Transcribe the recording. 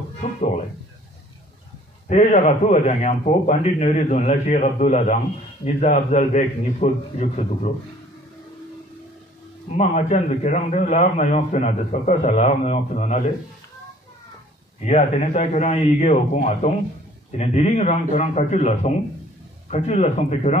ཐུག་ཏོག་ལེ། དེ་ཞག་ག་ཐུག་པ་དང་མཉམ་པོ་པཎྜི་ཏ་ནེ་རུའི་མདུན་ལ་ཤེག་ཨབ་དུ་ལ་དང་མིར་ཛ་ཨབ་ཛལ་བེག་གཉིས་པོ་བཞུགས་སེ་འདུག་ལོ། མ་ང་ཅན་དུ་ཁྱེད་རང་དེ་ལ་དྭགས་ན་ཡོངས་པེ་ན་དེ་ས་ཀ་ས་ལ་དྭགས་ན་ཡོངས་པེ་ན་ན་ལེ། ཡ་དེ་ནས་ད་ཁྱོད་རང་ཡི་གེ་འོ་ཁོང་ང་གཏོང་། དེ་ནས་དེ་རིང་རང་ཁྱོད་རང་ཁ་ཆུལ་ལ་སོང་། ཁ་ཆུལ་ལ་སོང་སྟེ་ཁྱོད་རང་